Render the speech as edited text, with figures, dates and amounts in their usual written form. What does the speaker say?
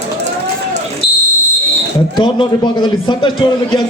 Corner ವಿಭಾಗದಲ್ಲಿ ಸಾಕಷ್ಟು ನುಗ್ಗಿ.